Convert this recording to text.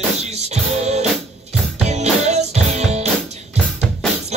She stood in the street.